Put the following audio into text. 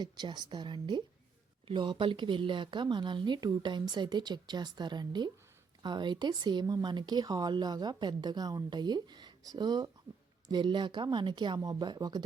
Check చేస్తారండి. లోపలికి వెళ్ళాక మనల్ని 2 టైమ్స్ అయితే చెక్ చేస్తారండి. అయితే సేమ్ మనకి హాల్ లాగా పెద్దగా ఉంటాయి. సో వెళ్ళాక మనకి ఆ మొబైల్ ఒక.